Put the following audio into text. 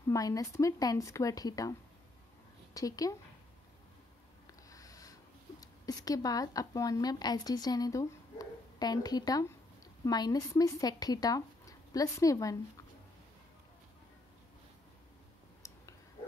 Minus में tan square theta, ठीक है। इसके बाद अपॉन में अब एज it रहने दो, tan theta minus में sec theta plus में 1।